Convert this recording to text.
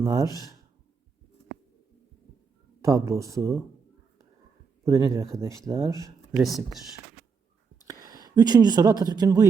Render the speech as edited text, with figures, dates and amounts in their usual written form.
Tablosu. Bu da nedir arkadaşlar? Resimdir. Üçüncü soru, Atatürk'ün bu